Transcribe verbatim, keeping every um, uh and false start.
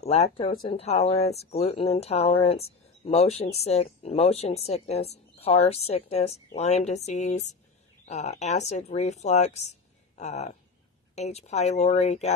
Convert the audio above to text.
Lactose intolerance, gluten intolerance, motion sick, motion sickness, car sickness, Lyme disease, uh, acid reflux, uh, H. pylori,